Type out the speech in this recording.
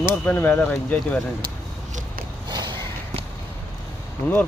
300 റുപ്യേന്റെ മേലെ റേഞ്ചായിട്ട് വരുന്നുണ്ട്. 300.